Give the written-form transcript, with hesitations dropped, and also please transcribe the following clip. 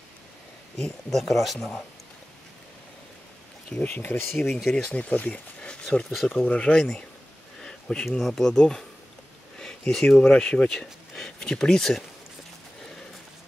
И до красного. Такие очень красивые, интересные плоды. Сорт высокоурожайный. Очень много плодов. Если его выращивать в теплице,